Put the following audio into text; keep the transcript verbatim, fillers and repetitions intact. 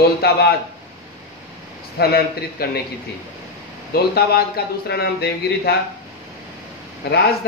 दौलताबाद स्थानांतरित करने की थी। दौलताबाद का दूसरा नाम देवगिरी था। राजधानी।